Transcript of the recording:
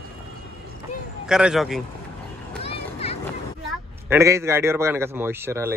करा जॉगिंग. आणि काही गाडीवर बघा ना कसं मॉइश्चर आलंय.